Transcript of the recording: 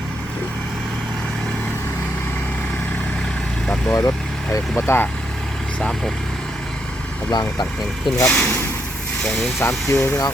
ตักโดยรถไถคูโบต้า36กำลังตักเงินขึ้นครับ ส่งหิน3คิวพี่น้อง